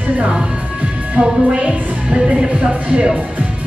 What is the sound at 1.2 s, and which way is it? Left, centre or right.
Music, right.